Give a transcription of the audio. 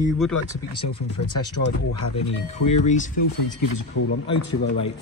You would like to put yourself in for a test drive or have any queries, feel free to give us a call on 0208